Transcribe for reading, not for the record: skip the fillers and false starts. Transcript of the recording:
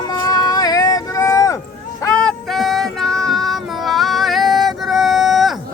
Waheguru, Satnam Waheguru.